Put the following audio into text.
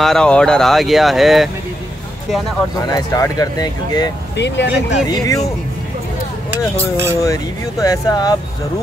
हमारा ऑर्डर आ गया है, खाना स्टार्ट करते हैं क्योंकि रिव्यू तो ऐसा आप ज़रूर।